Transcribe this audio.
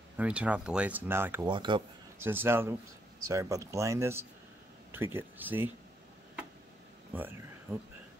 Let me turn off the lights and now I can walk up. Since now, oops, sorry about the blindness. Tweak it, see? What? Oop.